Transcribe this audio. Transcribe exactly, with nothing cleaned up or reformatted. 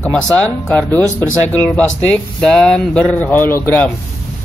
Kemasan, kardus, bersegel plastik, dan berhologram.